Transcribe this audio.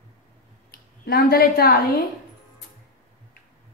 Landa letali.